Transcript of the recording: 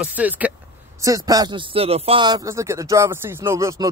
Six passengers instead of 5. Let's look at the driver's seats. No rips, no